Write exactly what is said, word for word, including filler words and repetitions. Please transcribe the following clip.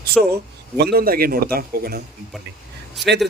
So ಒಂದೊಂದಾಗಿ ನೋಡ್ತಾ ಹೋಗೋಣ ಬನ್ನಿ ಸ್ನೇಹಿತರೆ.